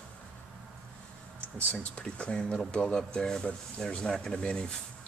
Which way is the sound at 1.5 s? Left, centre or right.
Left.